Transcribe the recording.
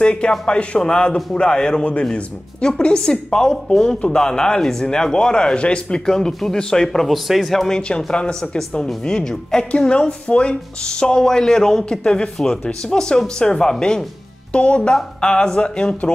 Que é apaixonado por aeromodelismo. E o principal ponto da análise, né, agora já explicando tudo isso aí para vocês, realmente entrar nessa questão do vídeo, é que não foi só o aileron que teve flutter. Se você observar bem, toda a asa entrou